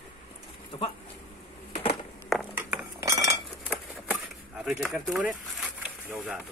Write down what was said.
Questo qua. Aprite il cartone, l'ho usato.